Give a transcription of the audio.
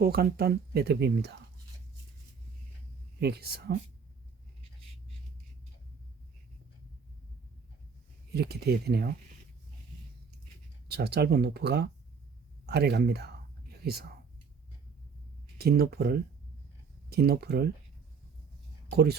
초간단 매듭입니다. 여기서 이렇게 돼야 되네요. 자, 짧은 로프가 아래 갑니다. 여기서 긴 로프를 고리.